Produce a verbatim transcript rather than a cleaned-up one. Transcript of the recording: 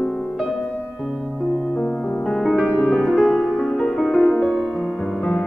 (no speech)